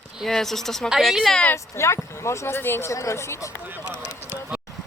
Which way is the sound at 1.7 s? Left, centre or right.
Left.